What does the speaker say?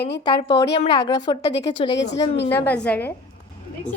তারপরই আমরা আগ্রা ফোর্টটা দেখে চলে গেছিলাম মিনা বাজারে।